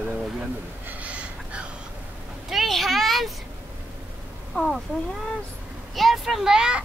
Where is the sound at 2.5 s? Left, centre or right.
Centre.